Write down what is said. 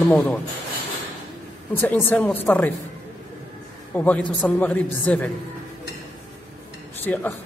الموضوع. انت إنسان متطرف وباغي توصل للمغرب بزاف عليك. شتي يا اخ.